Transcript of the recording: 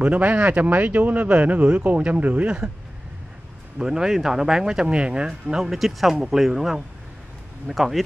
Bữa nó bán 200 mấy chú, nó về nó gửi cô 150 á. Bữa nó lấy điện thoại nó bán mấy trăm ngàn á, nó chích xong một liều đúng không? Nó còn ít.